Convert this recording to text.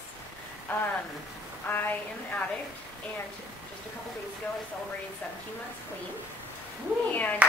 I am an addict, and just a couple days ago I celebrated 17 months clean. And